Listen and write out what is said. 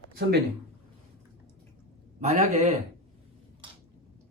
선배님, 만약에.